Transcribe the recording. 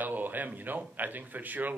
Elohim, you know, I think Fitzgerald.